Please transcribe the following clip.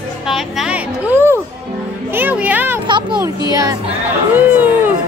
Night, night. Ooh, here we are, couple here. Ooh.